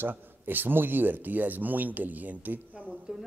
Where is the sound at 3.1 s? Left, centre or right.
Centre.